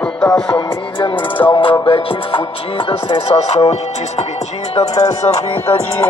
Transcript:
Da família me dá uma bad fudida, sensação de despedida dessa vida de.